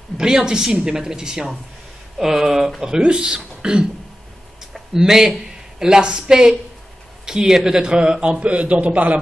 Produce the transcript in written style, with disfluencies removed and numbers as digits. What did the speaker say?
Brillantissime des mathématiciens russes, mais l'aspect qui est peut-être un peu, dont on parle un